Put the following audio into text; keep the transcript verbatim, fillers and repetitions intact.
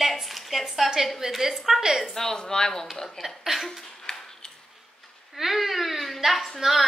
Let's get started with this crackers. That was my one, but okay. Mmm, that's nice.